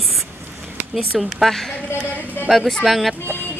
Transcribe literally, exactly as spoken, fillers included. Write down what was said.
Ini sumpah bagus banget.